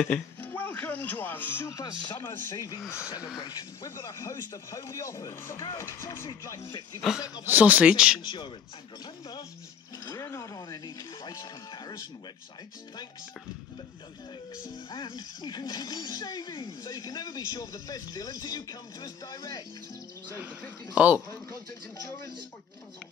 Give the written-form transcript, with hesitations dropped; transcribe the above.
Welcome to our Super Summer Savings Celebration. We've got a host of homely offers. Look out, sausage, like 50% off Sausage. Insurance. And remember, we're not on any price comparison websites. Thanks, but no thanks. And we can give you savings. So you can never be sure of the best deal until you come to us direct. So for 50% Oh. off home contents insurance.